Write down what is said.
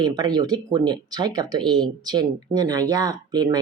ลี่ยนประโยคที่คุณเนี่ยใช้กับตัวเอง เช่น เงินหายาก เปลี่ยนใหม่